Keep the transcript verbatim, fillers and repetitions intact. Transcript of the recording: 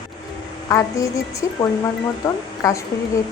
আর দিয়ে দিচ্ছি পরিমাণ মতন কাশ্মীরি রেড।